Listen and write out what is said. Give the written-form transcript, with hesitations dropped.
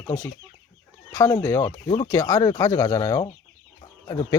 가끔씩 파는데요. 이렇게 알을 가져가잖아요.